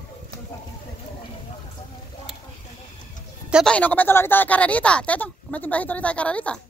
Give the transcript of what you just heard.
Teto, y no comete la ahorita de carrerita. Teto, comete un pedacito ahorita de carrerita.